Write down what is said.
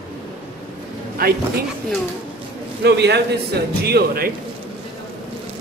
I think No. No, we have this Geo, right?